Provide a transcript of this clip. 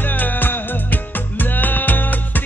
Love, love.